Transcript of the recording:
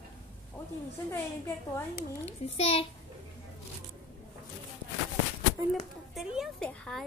Oye, ¿y siempre limpia tu ahí? Sí. ¿Me podrías dejar?